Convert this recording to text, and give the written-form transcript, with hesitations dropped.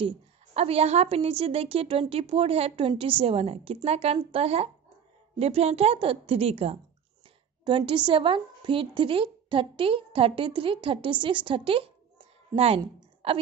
अब यहाँ पे नीचे देखिए 24 है, 27 है, कितना का अंतर है, डिफरेंट है, तो 3 का। 27 फिर 3, 30, 33, 36, 39। अब।